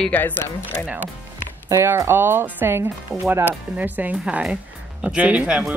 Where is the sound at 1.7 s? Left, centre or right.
Right; by 5.7 s centre.